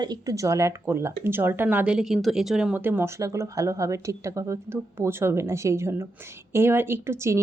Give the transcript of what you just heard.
একটু জল অ্যাড করলাম। জলটা না দিলে কিন্তু এঁচোড়ের মধ্যে মশলাগুলো ভালোভাবে ঠিকঠাকভাবে কিন্তু পৌঁছবে না, সেই জন্য। এবার একটু চিনি।